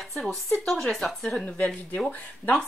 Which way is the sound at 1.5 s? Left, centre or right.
Left.